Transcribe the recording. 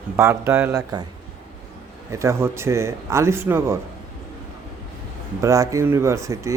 বাড্ডা এলাকায়। এটা হচ্ছে আলিফনগর, ব্র্যাক ইউনিভার্সিটি।